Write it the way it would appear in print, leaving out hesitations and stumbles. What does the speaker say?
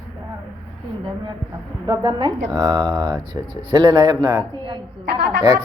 রবদান নাই। আচ্ছা আচ্ছা, ছেলে নাই আপনার? এক।